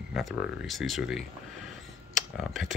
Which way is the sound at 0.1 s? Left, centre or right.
Centre.